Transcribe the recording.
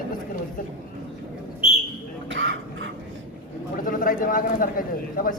बस कर, चल. पुढे चालत राहायचं, मागं नाही सारखायचं. शाबास.